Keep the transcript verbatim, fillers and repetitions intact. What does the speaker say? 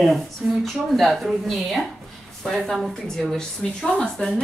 С мячом, да, труднее. Поэтому ты делаешь с мячом, остальные.